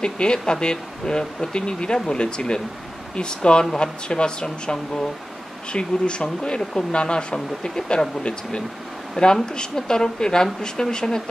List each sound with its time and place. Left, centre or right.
0.0 s speech: left